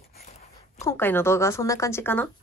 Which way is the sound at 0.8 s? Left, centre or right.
Centre.